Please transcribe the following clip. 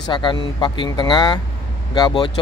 Misalkan packing tengah nggak bocor.